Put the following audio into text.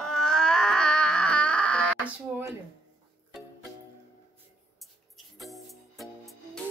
Fecha o olho.